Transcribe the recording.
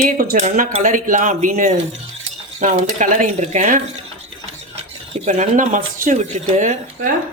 கொஞ்சம் நல்லா கலரிக்கலாம் அப்படின்னு நான் வந்து கலரின்னு இருக்கேன். இப்போ நல்லா மசிச்சு விட்டுட்டு இப்போ.